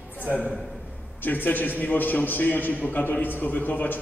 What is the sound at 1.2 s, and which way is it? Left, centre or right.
A man's voice, left.